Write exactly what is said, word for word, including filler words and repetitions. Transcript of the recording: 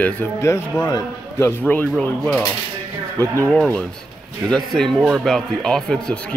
Is if Dez Bryant does really, really well with New Orleans, does that say more about the offensive scheme?